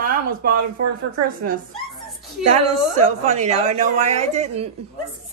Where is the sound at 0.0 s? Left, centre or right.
Right.